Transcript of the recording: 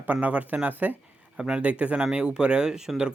56% আছে। আপনারা দেখতেছেন আমি উপরে সুন্দর।